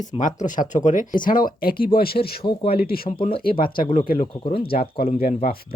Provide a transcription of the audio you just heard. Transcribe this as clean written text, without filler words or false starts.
মাত্র 700 করে। এছাড়াও একই বয়সের শো কোয়ালিটি সম্পন্ন এই বাচ্চাগুলোকে লক্ষ্য করুন, জাত কলম্বিয়ান বাফ।